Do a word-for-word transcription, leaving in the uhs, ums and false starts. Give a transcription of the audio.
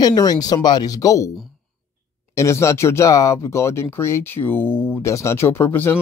Hindering somebody's goal. And it's not your job. God didn't create you. That's not your purpose in